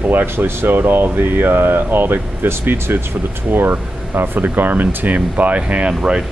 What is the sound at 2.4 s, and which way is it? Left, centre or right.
Speech, right.